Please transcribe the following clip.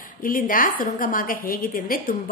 ಇಲ್ಲಿಂದ ಸುರಂಗ ಮಾರ್ಗ ಹೇಗಿದೆ ಅಂದ್ರೆ ತುಂಬಾ.